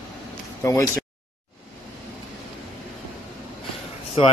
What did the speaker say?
Don't waste your. So I